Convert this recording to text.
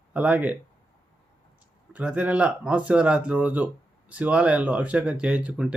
అలాగే ప్రతి నెల మహాశివరాత్రి రోజు శివాలయంలో అభిషేకం చేయించుకుంటే.